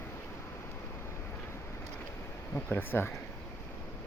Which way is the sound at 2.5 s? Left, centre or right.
Left.